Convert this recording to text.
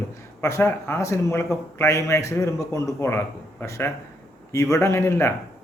പക്ഷേ ആ സിനിമകളൊക്കെ ക്ലൈമാക്സിൽ വരുമ്പോൾ കൊണ്ട് കൊളാക്കും. പക്ഷേ ഇവിടെ അങ്ങനെയല്ല.